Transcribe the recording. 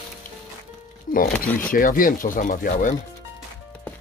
No oczywiście ja wiem, co zamawiałem.